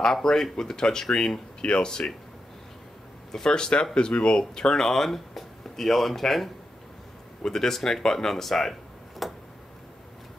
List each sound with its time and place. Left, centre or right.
0.0 s speech: centre
3.3 s speech: centre
4.4 s speech: centre
9.2 s a sound: centre